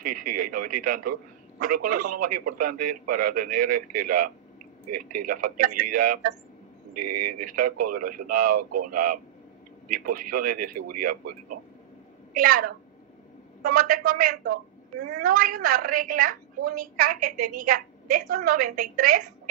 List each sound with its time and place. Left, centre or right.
0.0 s a man's voice: right
7.3 s a man's voice: right
10.0 s a man's voice: right
12.4 s a man's voice: right